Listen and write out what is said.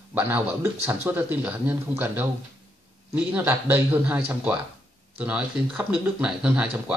Bạn nào bảo Đức sản xuất ra tên lửa hạt nhân không cần đâu. Mỹ nó đặt đây hơn 200 quả. Tôi nói trên khắp nước Đức này hơn 200 quả.